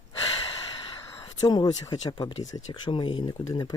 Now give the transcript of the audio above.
В цьому році хоча б обрізати, якщо ми її нікуди не.